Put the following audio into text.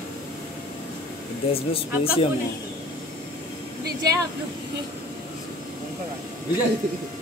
There's no space here, man. विजय, आप लोग। Vijay.